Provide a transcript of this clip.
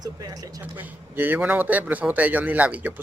Súper arrecha, pues. Yo llevo una botella, pero esa botella yo ni la vi. Yo puse